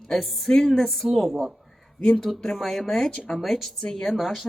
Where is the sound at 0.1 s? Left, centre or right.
Centre.